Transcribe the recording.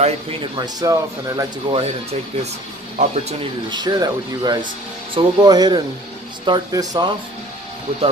I painted myself, and I'd like to go ahead and take this opportunity to share that with you guys. So we'll go ahead and start this off with our